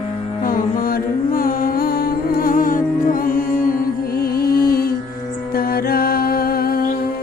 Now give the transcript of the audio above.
আমার মা ত্বং হি তারা।